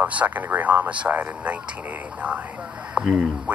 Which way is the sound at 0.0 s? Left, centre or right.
Centre.